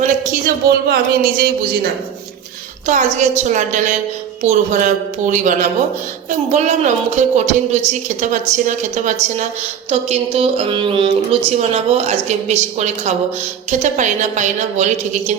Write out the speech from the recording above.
মানে কী যে বলবো আমি নিজেই বুঝি না। তো আজকে ছোলার ডালের পুর ভরা পুরি বানাবো। বললাম না মুখের কঠিন রুচি, খেতে পাচ্ছি না, খেতে পাচ্ছি না। তো কিন্তু লুচি বানাবো আজকে, বেশি করে খাবো। খেতে পারি না পারি না বলি ঠিকই, কিন্তু।